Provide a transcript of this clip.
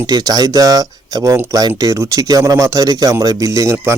চাহিদা এবং ক্লায়েন্টের রুচিকে আমরা মাথায় রেখে আমরা এই বিল্ডিংয়ের প্ল্যান।